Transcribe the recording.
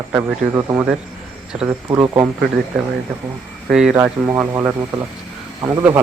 একটা ভিডিও তো তোমাদের, সেটাতে পুরো কমপ্লিট দেখতে পাই। দেখো সেই রাজমহল হলের মতো লাগছে, আমাকে তো ভালো।